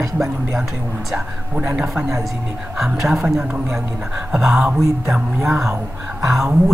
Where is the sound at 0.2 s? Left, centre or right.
Centre.